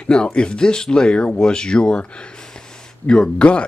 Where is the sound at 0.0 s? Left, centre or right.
Centre.